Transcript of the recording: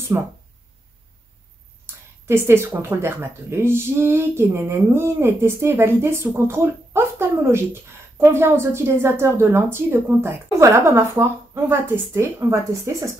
Testé sous contrôle dermatologique et nananine, et testé et validé sous contrôle ophtalmologique. Convient aux utilisateurs de lentilles de contact. Donc voilà, bah ma foi, on va tester, ça se